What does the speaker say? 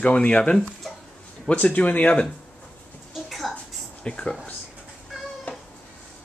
Go in the oven? What's it do in the oven? It cooks. It cooks.